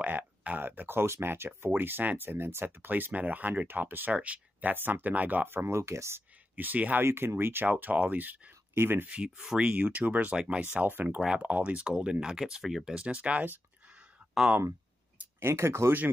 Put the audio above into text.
At the close match at 40 cents and then set the placement at 100 top of search. That's something I got from Lucas. You see how you can reach out to all these even free YouTubers like myself and grab all these golden nuggets for your business, guys? In conclusion,